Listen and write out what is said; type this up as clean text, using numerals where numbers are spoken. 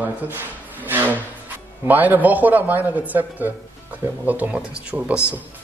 Meine Woche oder meine Rezepte? Kremalı domates çorbası.